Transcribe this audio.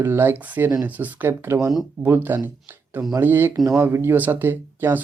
Like, share અને subscribe કરવાનું ભૂલતા નહીં. તો મળીએ એક નવા વિડીયો સાથે, ત્યાં.